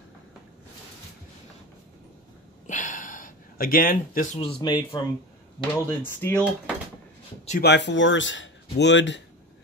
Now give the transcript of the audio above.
Again, this was made from welded steel, 2x4s, wood.